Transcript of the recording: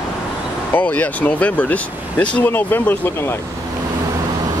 Oh yes, November. This is what November is looking like.